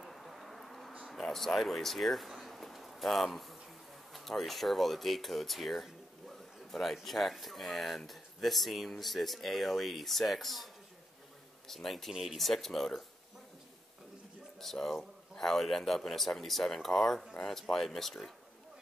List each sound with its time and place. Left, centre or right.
0.0 s a sound: centre
1.3 s speech: centre
12.1 s speech: centre
12.4 s speech: centre
14.6 s speech: centre